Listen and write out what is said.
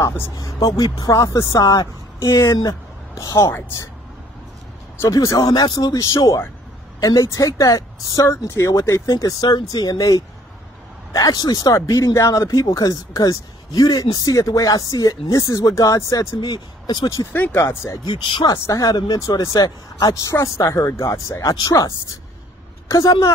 Prophecy. But we prophesy in part. So people say, oh, I'm absolutely sure. And they take that certainty or what they think is certainty, and they actually start beating down other people because you didn't see it the way I see it, and this is what God said to me. That's what you think God said. You trust. I had a mentor that said, I trust I heard God say. I trust. Because I'm not